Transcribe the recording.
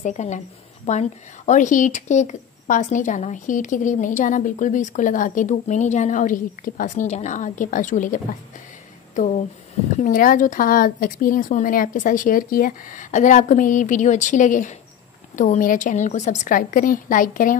करना है वन, और हीट के पास नहीं जाना, हीट के करीब नहीं जाना बिल्कुल भी। इसको लगा के धूप में नहीं जाना और हीट के पास नहीं जाना, आग के पास, चूल्हे के पास। तो मेरा जो था एक्सपीरियंस वो मैंने आपके साथ शेयर किया। अगर आपको मेरी वीडियो अच्छी लगे तो मेरे चैनल को सब्सक्राइब करें, लाइक करें।